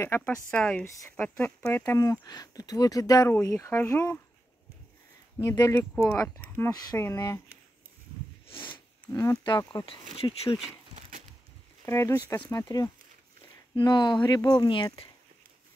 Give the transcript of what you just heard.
Опасаюсь, поэтому тут возле дороги хожу, недалеко от машины. Вот так вот, чуть-чуть пройдусь, посмотрю. Но грибов нет.